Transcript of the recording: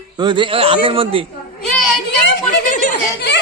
ওই হাতের মধ্যে।